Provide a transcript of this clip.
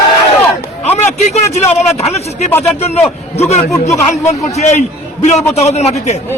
আমরা কি করেছিলাম? আমরা ধানের শীষকে বাঁচার জন্য যুগের পর যুগ আন্দোলন করছি এই বিরল বোচাগঞ্জের মাটিতে।